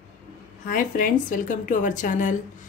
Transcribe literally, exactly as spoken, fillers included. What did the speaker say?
Hi friends, welcome to our channel.